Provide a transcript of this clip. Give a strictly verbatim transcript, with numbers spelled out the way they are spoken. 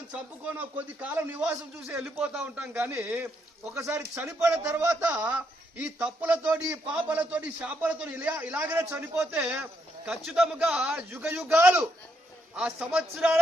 చంపుకోనో కొద్ది కాలం నివాసం చూసి వెళ్ళిపోతా ఉంటాం. కానీ ఒకసారి చనిపోయిన తర్వాత ఈ తప్పులతోటి, ఈ పాపాలతోటి, శాపాలతో ఇలా ఇలాగనే చనిపోతే ఖచ్చితంగా యుగ యుగాలు ఆ సంవత్సరాల.